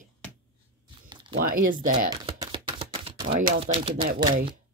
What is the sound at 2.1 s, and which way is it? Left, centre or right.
Typewriter, centre.